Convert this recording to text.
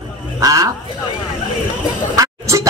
Ha? Sita.